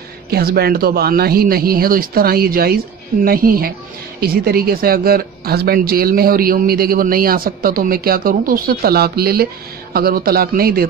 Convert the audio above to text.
कि हस्बैंड तो अब आना ही नहीं है, तो इस तरह ये जायज़ नहीं है। इसी तरीके से अगर हस्बैंड जेल में है और ये उम्मीद है कि वो नहीं आ सकता तो मैं क्या करूं, तो उससे तलाक ले ले। अगर वो तलाक नहीं देता।